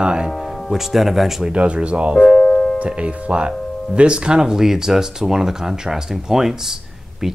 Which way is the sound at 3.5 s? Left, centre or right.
Centre.